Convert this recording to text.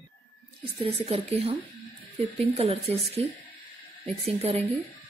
इस तरह से करके हम फिर पिंक कलर से इसकी मिक्सिंग करेंगे।